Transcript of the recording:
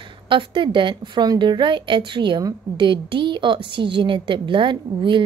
After that, from the right atrium, the deoxygenated blood will